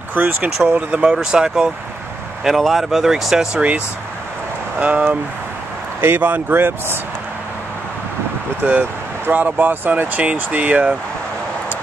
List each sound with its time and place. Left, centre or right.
0.1 s speech: right
1.1 s speech: centre
2.4 s speech: centre
4.7 s speech: right
5.9 s speech: right
9.3 s speech: right